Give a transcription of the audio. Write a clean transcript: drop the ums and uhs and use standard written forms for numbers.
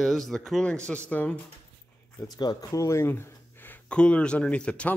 Is the cooling system. It's got coolers underneath the tunnel.